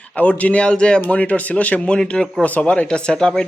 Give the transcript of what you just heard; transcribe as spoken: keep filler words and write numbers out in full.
Original যে monitor ছিল সে মনিটরের cross over এটা সেট আপ।